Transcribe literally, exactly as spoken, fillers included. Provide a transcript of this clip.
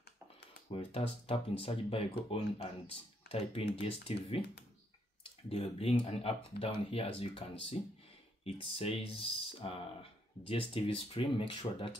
When you tap in search bar, you go on and type in D S T V. They will bring an app down here. As you can see, it says uh, D S T V Stream. Make sure that